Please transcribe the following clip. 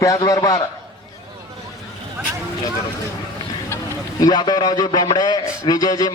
त्याचबरोबर यादवरावजी बोंबडे, विजयजी.